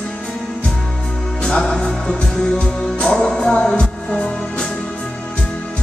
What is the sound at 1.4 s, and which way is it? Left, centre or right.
Music, centre.